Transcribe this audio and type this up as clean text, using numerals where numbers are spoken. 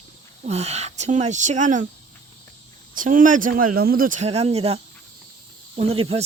와, 정말 시간은 정말 정말 너무도 잘 갑니다. 오늘이 벌써.